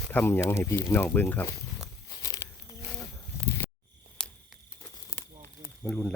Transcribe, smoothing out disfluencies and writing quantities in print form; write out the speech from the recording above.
ทำหยังให้พี่ให้น้องเบิ่งครับ มันรุน